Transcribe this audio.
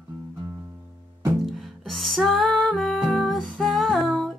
A summer without.